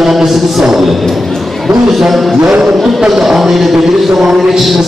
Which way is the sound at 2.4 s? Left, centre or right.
Centre.